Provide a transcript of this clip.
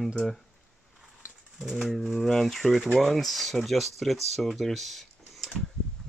And ran through it once, adjusted it so there's